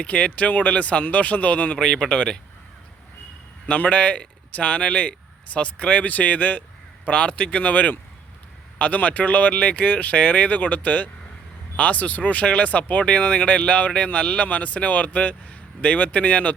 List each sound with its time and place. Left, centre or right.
0.0 s speech: left
1.8 s speech: centre
3.7 s speech: left